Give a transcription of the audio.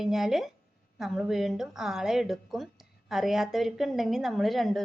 കഴിഞ്ഞാൽ നമ്മൾ വീണ്ടും ആളെ എടുക്കും. അറിയാത്തവർക്കുണ്ടെങ്കിൽ നമ്മൾ 2.